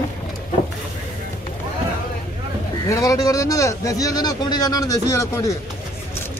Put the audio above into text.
වෙන වල ටිකට දෙන්නද? 200 දෙන ඔක්කොම ටික ගන්න ඕනේ 200 ඔක්කොම ටික.